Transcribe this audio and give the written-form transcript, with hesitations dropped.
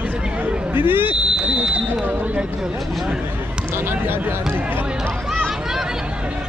दिदी।